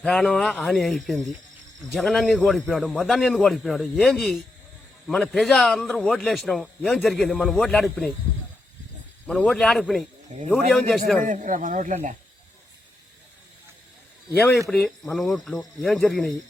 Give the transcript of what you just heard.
ప్రాణం హాని అయిపోయింది. జగనన్ని ఓడిపోయాడు, మదాన్ని ఎందుకు ఓడిపోయాడు? ఏంది మన ప్రజ అందరూ ఓట్లు వేసినాం, ఏం జరిగింది? మన ఓట్లు ఆడిపోయినాయి, మన ఓట్లు ఆడిపోయినాయి. ఎవరు ఏం చేసినారు? ఏమైపోయి మన ఓట్లు ఏం జరిగినాయి?